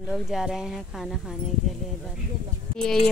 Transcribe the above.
लोग जा रहे हैं खाना खाने के लिए इधर। ये।